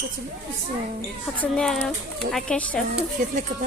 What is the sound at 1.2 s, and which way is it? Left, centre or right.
A child's voice, centre.